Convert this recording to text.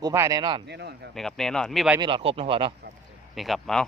กุมภาแน่นอน แน่นอนครับ นี่ครับแน่นอนมีใบมีหลอดครบนะพ่อเนาะ ครับ นี่ครับเอา